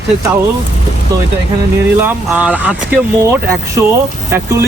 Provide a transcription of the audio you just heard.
চাউল, তো এটা এখানে নিয়ে নিলাম। আর আজকে মোট 141।